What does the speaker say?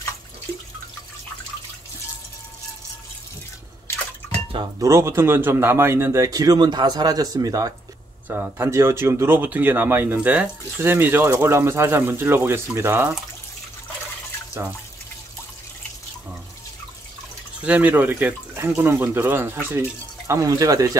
자, 눌어붙은 건 좀 남아 있는데 기름은 다 사라졌습니다. 자, 단지 지금 눌어붙은 게 남아 있는데 수세미죠. 이걸로 한번 살살 문질러 보겠습니다. 자, 수세미로 이렇게 헹구는 분들은 사실 아무 문제가 되지